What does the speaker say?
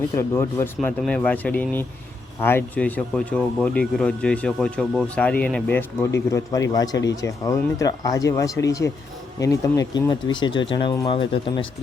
મિત્રો, 1.5 વર્ષમાં તમે વાછરડીની હાઇટ જોઈ શકો છો, બોડી ગ્રોથ જોઈ શકો છો. બહુ સારી અને બેસ્ટ બોડી ગ્રોથવાળી વાછરડી છે. હવે મિત્રો, આ જે વાછરડી છે એની તમને કિંમત વિશે જો જણાવવામાં આવે તો તમે